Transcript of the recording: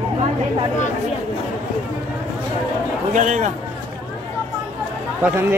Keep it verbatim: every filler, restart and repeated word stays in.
तो क्या देगा? पसंद।